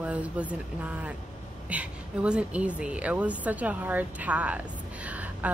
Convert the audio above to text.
It wasn't easy. It was such a hard task.